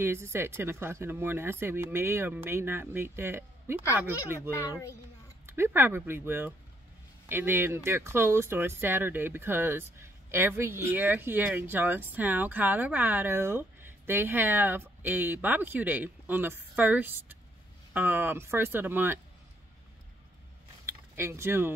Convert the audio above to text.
It's at 10 o'clock in the morning. I said we may or may not make that. We probably will. We probably will. And then they're closed on Saturday because every year here in Johnstown, Colorado, they have a barbecue day on the first of the month in June.